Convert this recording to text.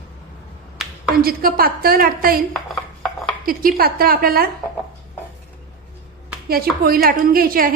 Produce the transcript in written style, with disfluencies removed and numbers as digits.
पण जितकं पातळ लाटता येईल तितकी पातळ आपल्याला याची पोळी लाटून घ्यायची आहे.